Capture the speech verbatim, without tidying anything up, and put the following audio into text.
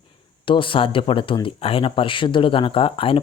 తో సాధ్యపడుతుంది. ఆయన పరిశుద్ధుడు కనుక ఆయన.